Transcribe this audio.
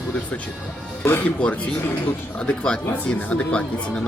Буде все чітко. Великі порції, тут адекватні ціни.